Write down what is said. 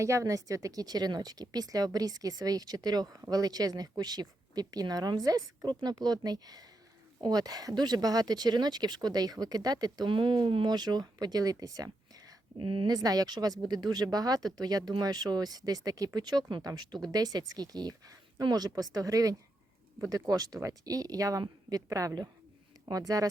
Наявності такі череночки. Після обрізки своїх чотирьох величезних кущів Піпіно Рамзес крупноплодний. От, дуже багато череночків, шкода їх викидати, тому можу поділитися. Не знаю, якщо вас буде дуже багато, то я думаю, що ось десь такий пучок, ну там штук 10, скільки їх, ну, може, по 100 гривень буде коштувати. І я вам відправлю. От зараз.